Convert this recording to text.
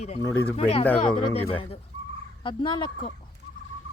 ನೋಡಿ, ಇದು ಬೆಂಡ್ ಆಗೋಂಗಿದೆ. ಅದು 14.